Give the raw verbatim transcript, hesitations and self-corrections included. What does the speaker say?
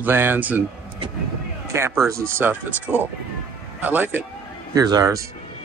Vans and campers and stuff. It's cool. I like it. Here's ours.